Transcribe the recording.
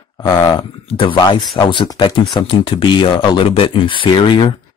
device. I was expecting something to be a little bit inferior.